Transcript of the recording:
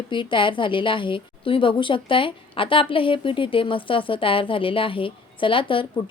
पीठ तयार झालेलं आहे, तुम्ही बघू शकताय. आता आपलं हे पीठ इथे मस्त असं तयार झालेलं आहे. चला तर पुढच्या.